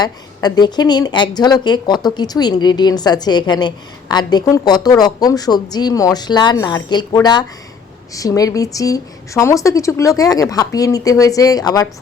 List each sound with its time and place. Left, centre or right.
0.0 s a woman's voice: centre